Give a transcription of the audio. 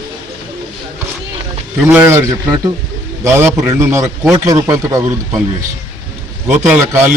తిరుమలయ్య గారు చెప్పినట్టు దాదాపు 2.5 కోట్ల రూపాయలతో అభివృద్ధి పనులు చేసి గోత్రాల కాలనీ.